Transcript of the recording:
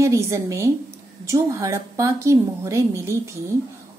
Reason में जो हड़प्पा की मोहरें मिली थी।